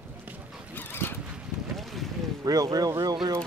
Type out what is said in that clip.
Reel, reel, reel, reel.